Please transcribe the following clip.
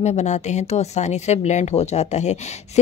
में बनाते हैं तो आसानी से ब्लेंड हो जाता है।